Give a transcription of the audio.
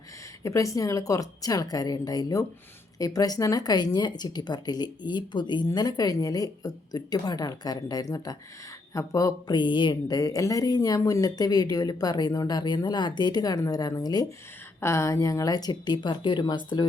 ഇപ്രാവശ്യം ഞങ്ങൾ കുറച്ച് ആൾക്കാരെ ഉണ്ടായില്ലോ. ഇപ്രാവശ്യം എന്ന് പറഞ്ഞാൽ കഴിഞ്ഞ ചിട്ടി പാർട്ടിയിൽ ഇന്നലെ കഴിഞ്ഞാൽ ഒരുപാട് ആൾക്കാരുണ്ടായിരുന്നു കേട്ടോ. അപ്പോൾ പ്രിയയുണ്ട്. എല്ലാവരെയും ഞാൻ മുന്നത്തെ വീഡിയോയിൽ പറയുന്നതുകൊണ്ട് അറിയുന്നാൽ ആദ്യമായിട്ട് കാണുന്നവരാണെങ്കിൽ ഞങ്ങളെ ചിട്ടി പാർട്ടി ഒരു മാസത്തിൽ.